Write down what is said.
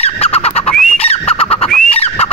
(no speech)